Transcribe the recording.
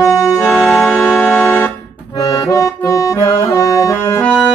बहुत प्यार।